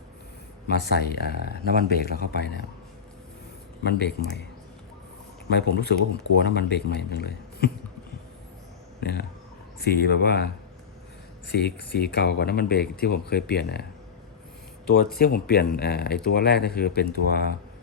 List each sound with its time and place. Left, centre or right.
0.7 s speech: left
3.8 s speech: left
5.5 s speech: left
9.0 s speech: left
15.2 s speech: left